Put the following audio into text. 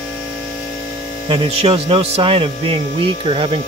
And it shows no sign of being weak or having